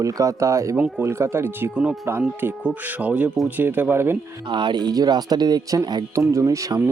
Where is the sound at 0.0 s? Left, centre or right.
Right.